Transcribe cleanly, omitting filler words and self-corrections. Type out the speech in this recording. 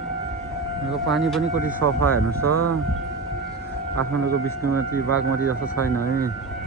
यहाँको पानी पनि कति सफा हेर्नुहोस् त, काठमाडौँको विष्णुमती बागमती जस्तो छैन है।